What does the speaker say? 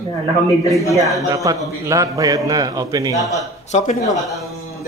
Naka-midrib yan. Dapat lahat bayad na opening. Dapat, Sa opening dapat ang